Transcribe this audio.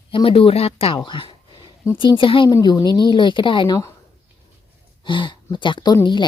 แล้วมาดูรากเก่าค่ะ จริงๆจะให้มันอยู่ในนี้เลยก็ได้เนาะ มาจากต้นนี้แหละ